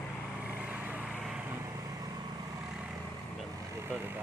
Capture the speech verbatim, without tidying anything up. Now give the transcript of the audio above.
Ang ganda dito, di ba?